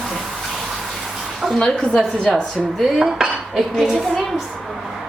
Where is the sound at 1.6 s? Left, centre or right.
Centre.